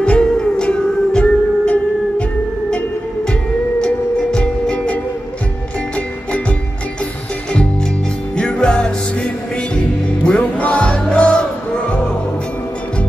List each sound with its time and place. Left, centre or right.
0.0 s music: centre
3.8 s music: centre
8.4 s music: centre